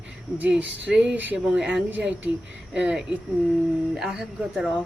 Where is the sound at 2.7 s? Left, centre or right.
Centre.